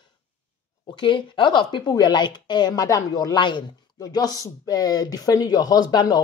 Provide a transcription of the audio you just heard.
Okay, a lot of people were like, madam, you're lying. You're just defending your husband or